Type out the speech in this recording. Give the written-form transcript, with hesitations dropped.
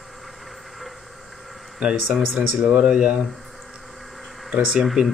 Ahí está nuestra ensiladora ya recién pintada.